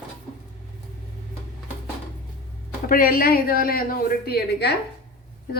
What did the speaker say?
അപ്പോഴെല്ലാം ഇതുപോലെ ഒന്ന് ഉരുട്ടിയെടുക്കാം. ഇത്.